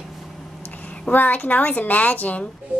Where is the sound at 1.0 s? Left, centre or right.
Left.